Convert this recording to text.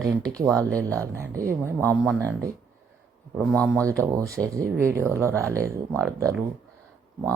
ఇంటికి వాళ్ళు వెళ్ళాలండి. మా అమ్మనండి. ఇప్పుడు మా అమ్మ గిట్ట పోసేది వీడియోలో రాలేదు. మరదలు మా.